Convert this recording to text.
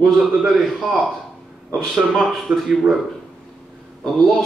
Was at the very heart of so much that he wrote, and lost.